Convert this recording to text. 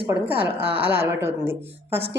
చేసుకోవడానికి అలా అలవాటు అవుతుంది. ఫస్ట్.